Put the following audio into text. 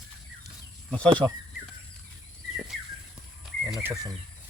600। এনে করছেন।